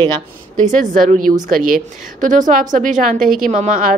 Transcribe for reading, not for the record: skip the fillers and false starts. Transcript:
तो इसे ज़रूर यूज़ करिए। तो दोस्तों आप सभी जानते हैं कि ममाअर्थ।